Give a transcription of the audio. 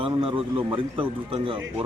రానున్న రోజుల్లో మరింత ఉధృతంగా.